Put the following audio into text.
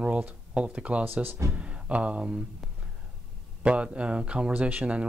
Enrolled all of the classes, but conversation and